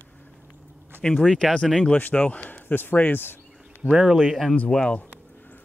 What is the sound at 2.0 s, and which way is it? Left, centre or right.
Speech, left.